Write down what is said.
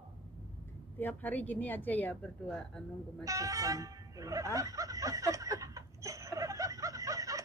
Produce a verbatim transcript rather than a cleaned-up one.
Tiap hari gini aja ya berdua nunggu majikan pulang. Ah.